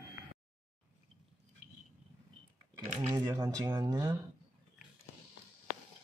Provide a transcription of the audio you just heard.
Oke, ini dia kancingannya.